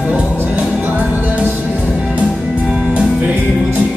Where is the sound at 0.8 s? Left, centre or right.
Right.